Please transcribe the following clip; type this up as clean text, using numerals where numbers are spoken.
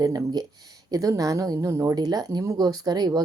ನಮಗೆ. ಇದು ನಾನು ಇನ್ನೂ ನೋಡಿಲ್ಲ, ನಿಮಗೋಸ್ಕರ ಇವಾಗ.